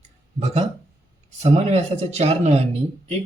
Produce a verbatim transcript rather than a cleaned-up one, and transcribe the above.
बघा, समान व्यासाच्या चार नळांनी एक.